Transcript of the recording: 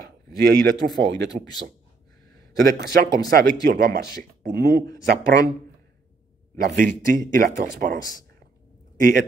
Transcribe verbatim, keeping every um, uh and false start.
Il est trop fort, il est trop puissant. C'est des gens comme ça avec qui on doit marcher pour nous apprendre la vérité et la transparence. Et être